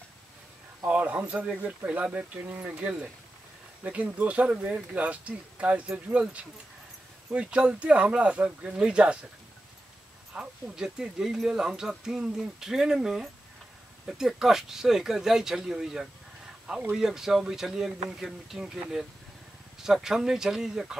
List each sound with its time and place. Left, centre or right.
0.8 s speech: right
7.3 s speech: centre
10.3 s speech: centre